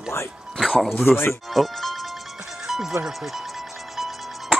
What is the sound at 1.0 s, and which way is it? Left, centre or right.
Speech, left.